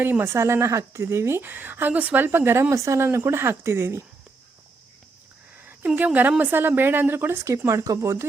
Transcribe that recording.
ಮಸಾಲಾನ ಹಾಕ್ತಿದ್ದೀವಿ ಹಾಗೂ ಸ್ವಲ್ಪ ಗರಂ ಮಸಾಲಾನ ಕೂಡ ಹಾಕ್ತಿದ್ದೀವಿ. ನಿಮಗೆ ಗರಂ ಮಸಾಲ ಬೇಡ ಅಂದರೆ ಕೂಡ ಸ್ಕಿಪ್ ಮಾಡ್ಕೋಬೋದು.